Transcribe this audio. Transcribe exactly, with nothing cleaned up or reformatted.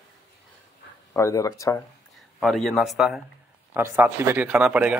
और इधर रक्षा है और ये नाश्ता है और साथ ही बैठ के खाना पड़ेगा।